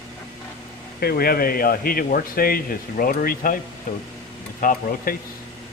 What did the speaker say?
Okay, we have a heated workstage. It's rotary type, so the top rotates.